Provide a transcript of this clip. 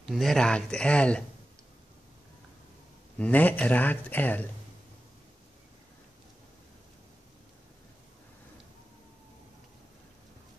Ne rágd el! Ne rágd el!